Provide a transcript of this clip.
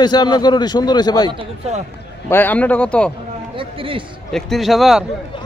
হয়েছে আপনার গরুটি সুন্দর হয়েছে ভাই। ভাই আপনারটা কত? 31,000।